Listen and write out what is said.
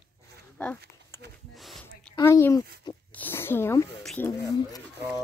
I am camping.